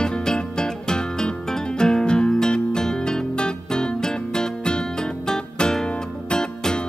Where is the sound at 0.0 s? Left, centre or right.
Centre.